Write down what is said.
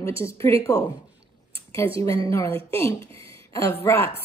Which is pretty cool because you wouldn't normally think of rocks.